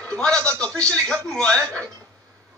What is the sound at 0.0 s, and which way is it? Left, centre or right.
A man's voice, centre.